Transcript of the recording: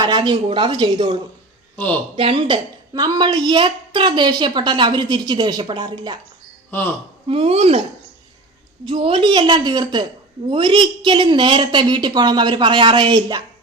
പരാതിയും കൂടാതെ ചെയ്തോളും. ഓ. 2, നമ്മൾ എത്ര ദേഷ്യപ്പെട്ടാലും അവർ തിരിച്ച് ദേഷ്യപ്പെടാറില്ല. 3, ജോലിയെല്ലാം തീർത്ത് ഒരിക്കലും നേരത്തെ വീട്ടിൽ പോകണമെന്ന് അവർ പറയാറേ ഇല്ല.